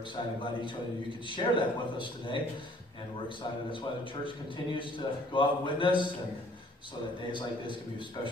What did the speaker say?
Excited, glad each one of you could share that with us today. And we're excited. That's why the church continues to go out and witness, and so that days like this can be special.